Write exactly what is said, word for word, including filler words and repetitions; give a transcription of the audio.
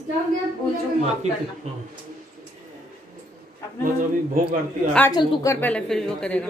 भूल चूक माफ करना। हाँ। बस अभी भोग आरती। आ चल तू कर पहले, फिर वो करेगा।